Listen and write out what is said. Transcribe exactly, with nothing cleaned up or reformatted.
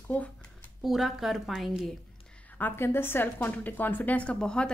को पूरा कर पाएंगे। आपके अंदर सेल्फ कॉन्फिडेंस का बहुत।